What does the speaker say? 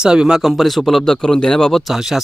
विमा कंपनीस उपलब्ध करून देण्याबाबतचा.